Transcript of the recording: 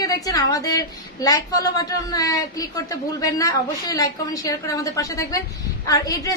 দেখছেন আমাদের like follow button click করতে ভুলবেন না, অবশ্যই like comment share করে আমাদের পাশে থাকবেন। আর এই ড্রেস।